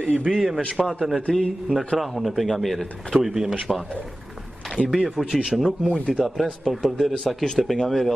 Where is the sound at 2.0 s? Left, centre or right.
Centre.